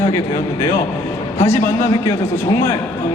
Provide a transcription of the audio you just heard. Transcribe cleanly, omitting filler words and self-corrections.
하게 되었는데요. 다시 만나 뵙게 돼서 정말.